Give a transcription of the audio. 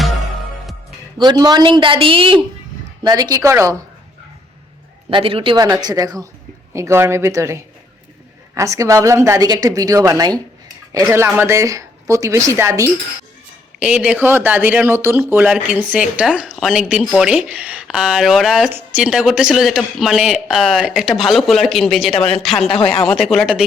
Good morning দাদি। দাদি কি করো? দাদি রুটি বানাচ্ছে দেখো এই গরমের ভিতরে। আজকে ভাবলাম দাদিকে একটা ভিডিও বানাই। এটা হলো আমাদের প্রতিবেশী দাদি। এই দেখো দাদিরা নতুন কুলার কিনছে একটা অনেক দিন পরে। আর ওরা চিন্তা করতেছিল যে একটা মানে একটা ভালো কুলার কিনবে যেটা মানে ঠান্ডা হয়। আমাদের কুলারটা।